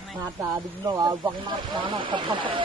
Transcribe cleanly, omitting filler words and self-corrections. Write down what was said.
Mata di no abang na na.